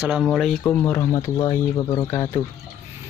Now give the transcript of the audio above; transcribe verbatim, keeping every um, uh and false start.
Assalamualaikum warahmatullahi wabarakatuh.